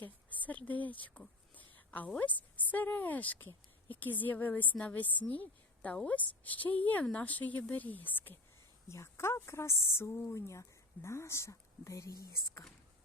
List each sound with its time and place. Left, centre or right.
0.0 s a sound: centre
2.0 s speech: centre
8.9 s speech: left
10.3 s speech: left